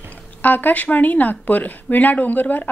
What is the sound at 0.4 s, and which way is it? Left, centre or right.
A woman's voice, left.